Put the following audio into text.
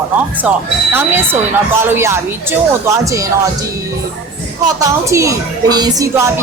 နော်ဆိုတော့နောက်နှစ်ဆိုရင်တော့သွားလို့ရပြီ။ကျွန်းကိုသွားချင်ရင်တော့ဒီကော့သောင်းထိလေယာဉ်စီးသွားပြီး။